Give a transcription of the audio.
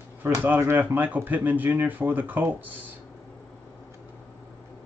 First autograph, Michael Pittman Jr. for the Colts.